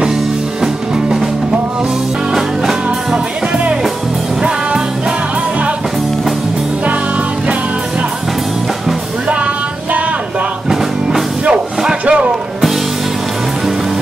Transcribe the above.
みんなでララララララララ。よ、 Thank you.